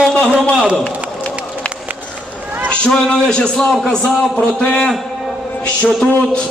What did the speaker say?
Громаду. Щойно В'ячеслав казав про те, що тут